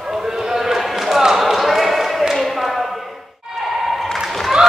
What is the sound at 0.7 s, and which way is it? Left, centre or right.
Basketball bounce, centre.